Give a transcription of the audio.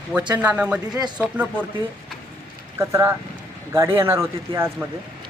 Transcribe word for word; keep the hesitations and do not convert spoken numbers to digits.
वचननाम्यामध्ये जे स्वप्नपूर्ती कचरा गाडी येणार होती ती आजमध्ये.